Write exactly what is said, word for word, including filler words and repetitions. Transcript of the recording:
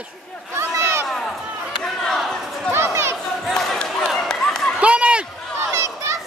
Tomek! Tomek!